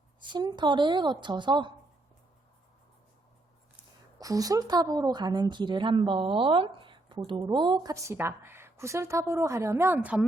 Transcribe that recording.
쉼터를 거쳐서 구슬탑으로 가는 길을 한번 보도록 합시다. 구슬탑으로 가려면